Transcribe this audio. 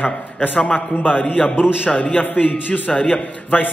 Essa macumbaria, bruxaria, feitiçaria vai